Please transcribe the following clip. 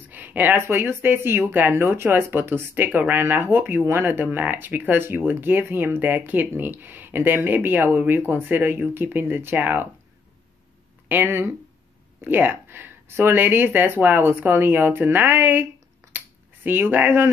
And as for you, Stacy, you got no choice but to stick around. I hope you wanted the match because you will give him that kidney. And then maybe I will reconsider you keeping the child. And yeah. So, ladies, that's why I was calling y'all tonight. See you guys on